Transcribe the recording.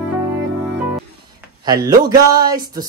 Hello guys, तो।